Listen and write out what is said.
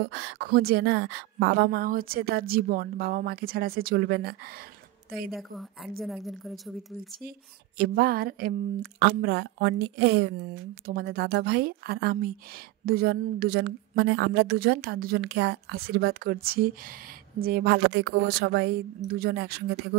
খোঁজে না, বাবা মা হচ্ছে তার জীবন, বাবা মাকে ছাড়া সে চলবে না। তাই দেখো একজন একজন করে ছবি তুলছি। এবার আমরা অনেক, তোমাদের দাদা ভাই আর আমি দুজন দুজন, মানে আমরা দুজন তার দুজনকে আশীর্বাদ করছি যে ভালো থেকো সবাই, দুজন একসঙ্গে থেকো।